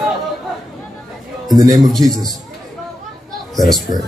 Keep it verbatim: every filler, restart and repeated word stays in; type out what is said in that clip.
In the name of Jesus, let us pray.